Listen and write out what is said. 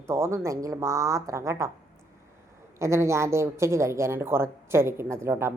തോന്നുന്നെങ്കിൽ മാത്രം കേട്ടോ. എന്നിട്ട് ഞാൻ ദേ ഉച്ചയ്ക്ക് കഴിക്കാനായിട്ട് കുറച്ചൊരു കിണ്ണത്തിലോട്ട്.